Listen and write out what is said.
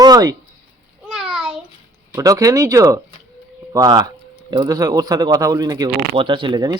ওই ওটাও খেয়ে নিয়েছো? বাহ, ওর সাথে কথা বলবি নাকি? ও পচা ছেলে জানিস।